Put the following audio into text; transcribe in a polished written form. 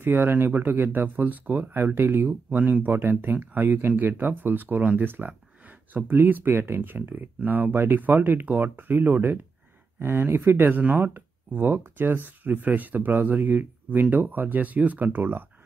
If you are unable to get the full score, I will tell you one important thing, how you can get the full score on this lab. So please pay attention to it. Now by default it got reloaded, and if it does not work, just refresh the browser window or just use Control R.